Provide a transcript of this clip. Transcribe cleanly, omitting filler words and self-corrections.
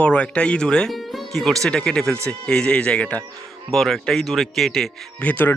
বড় একটা ইঁদুরে কি করছে, এটা কেটে ফেলছে। এই যে এই জায়গাটা বড় একটা ইঁদুরে কেটে ভেতরে।